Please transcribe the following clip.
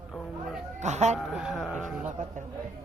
কাঠ।